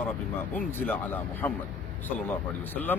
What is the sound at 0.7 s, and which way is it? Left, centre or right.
Speech, centre.